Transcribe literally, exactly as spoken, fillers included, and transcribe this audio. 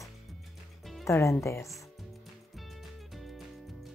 të rendes.